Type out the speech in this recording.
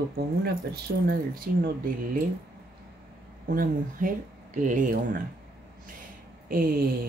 Con una persona del signo de Leo, una mujer leona.